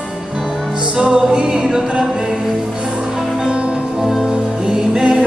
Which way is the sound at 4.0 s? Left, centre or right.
Centre.